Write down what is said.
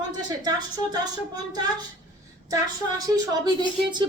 50-এ 400, 450, 480 সবই দেখিয়েছি।